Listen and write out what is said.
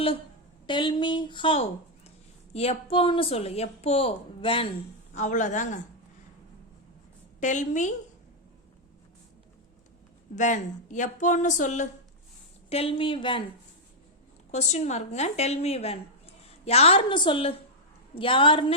Tell me how. எப்போன்னு சொல்லு. எப்போ, வென். அவ்வளோதாங்க. Tell me when. எப்போன்னு சொல்லு. Tell me when. Question மார்க்குங்க. Tell me when. யாருன்னு சொல்லு. யாருன்னு.